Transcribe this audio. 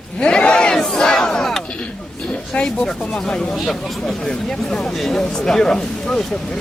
Героям слава! Хай Бог помагає.